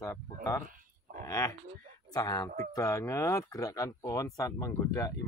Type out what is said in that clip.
Saya putar. Nah, cantik banget gerakan pohon saat menggoda.